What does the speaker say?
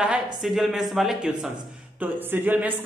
है serial mains वाले questions. तो सीरियल मेंस।